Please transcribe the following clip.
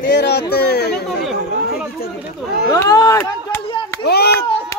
13।